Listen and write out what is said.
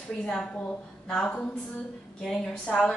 For example, 拿工资, getting your salary.